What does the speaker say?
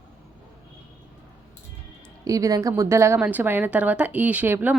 ఈ విధంగా ముద్దలాగా మంచిగా అయిన తర్వాత ఈ షేప్లో.